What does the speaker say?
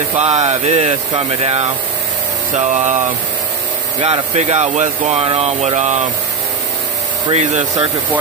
5 is coming down. So we gotta figure out what's going on with freezer circuit.